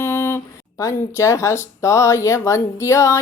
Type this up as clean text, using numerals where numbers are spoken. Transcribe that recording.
பஞ்சஹஸ்தாய வந்தியாய.